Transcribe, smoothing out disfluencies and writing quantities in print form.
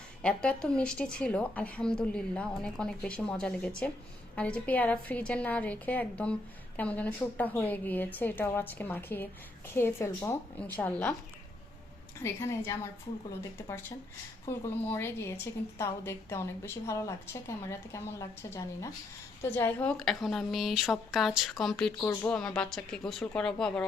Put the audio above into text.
এত এত মিষ্টি ছিল, আলহামদুলিল্লাহ অনেক অনেক বেশি মজা লেগেছে। আর এই যে পেয়ারা ফ্রিজে না রেখে একদম কেমন যেন সুরটা হয়ে গিয়েছে, এটাও আজকে মাখিয়ে খেয়ে ফেলবো ইনশাল্লাহ। আর এখানে যে আমার ফুলগুলো দেখতে পাচ্ছেন, ফুলগুলো মরে গিয়েছে, কিন্তু তাও দেখতে অনেক বেশি ভালো লাগছে। ক্যামেরাতে কেমন লাগছে জানি না। তো যাই হোক, এখন আমি সব কাজ কমপ্লিট করব, আমার বাচ্চাকে গোসল করাবো, আবার।